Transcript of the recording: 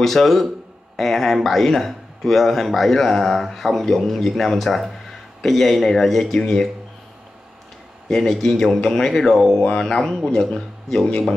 Sứ E27 nè, chui E27 là thông dụng Việt Nam mình xài. Cái dây này là dây chịu nhiệt. Dây này chuyên dùng trong mấy cái đồ nóng của Nhật nè, ví dụ như bằng.